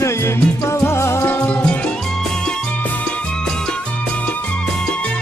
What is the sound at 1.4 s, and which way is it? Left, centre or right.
Music, left.